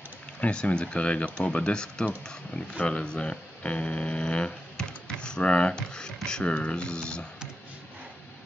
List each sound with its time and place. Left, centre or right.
0.4 s speech: left